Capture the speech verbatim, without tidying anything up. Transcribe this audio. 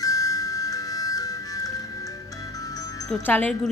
তো চালের গুঁড়ি।